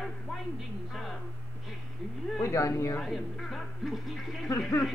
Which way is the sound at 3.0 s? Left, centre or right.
Centre.